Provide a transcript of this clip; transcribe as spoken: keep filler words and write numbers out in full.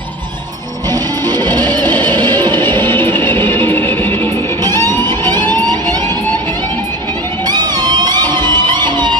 (no speech)